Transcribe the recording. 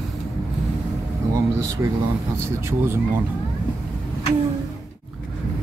The one with the squiggle on, that's the chosen one.